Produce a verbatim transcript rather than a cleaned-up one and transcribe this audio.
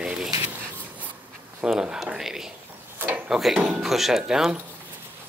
eighty. Well, not a hundred eighty. Okay, push that down.